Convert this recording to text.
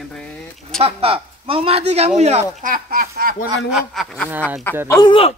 Mau mati kamu ya? Ngajar. Allah.